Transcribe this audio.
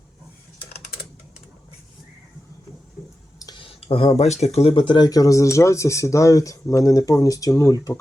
Ага, бачите, коли батарейки розряджаються, сідають, в мене не повністю 0.